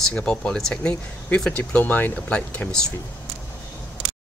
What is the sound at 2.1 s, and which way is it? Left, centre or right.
Speech, centre.